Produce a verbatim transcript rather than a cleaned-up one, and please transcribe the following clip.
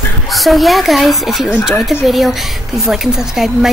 So yeah, guys, if you enjoyed the video, please like and subscribe to my